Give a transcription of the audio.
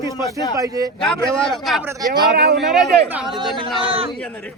35 पाहिजे. व्यवहार होणारच आहे.